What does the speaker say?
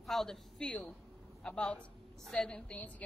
How they feel about certain things.